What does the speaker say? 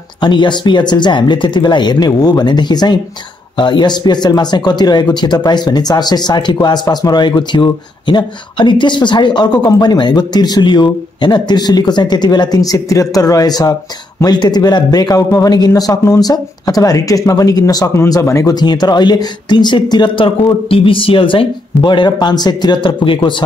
अनि एसपीएचएल चाहिँ हामीले त्यति बेला हेर्ने हो भनेदेखि चाहिँ एसपीएचएलमा चाहिँ कति रहेको थियो त प्राइस भने 460 को आसपासमा रहेको थियो हैन। अनि त्यस पछाडि अर्को कम्पनी भनेको त्रिशुली हो हैन। त्रिशुलीको चाहिँ त्यति बेला 373 रहेछ। मैले त्यति बेला ब्रेकआउटमा पनि किन्न सक्नुहुन्छ अथवा रिटेस्टमा पनि किन्न सक्नुहुन्छ भनेको थिएँ, तर अहिले 373 को टिबिसिएल चाहिँ बढेर 573 पुगेको छ।